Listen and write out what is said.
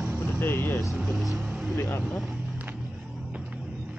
For the day, yes, you can just put it up now.